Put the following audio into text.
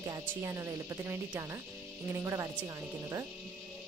Catch ചെയ്യാനുള്ള എളുപ്പത്തിന് വേണ്ടിയിട്ടാണ് ഇങ്ങനെയും കൂടെ വരച്ച് കാണിക്കുന്നത്.